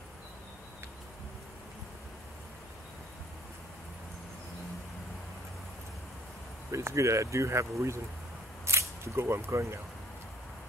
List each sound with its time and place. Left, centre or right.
6.7 s speech: right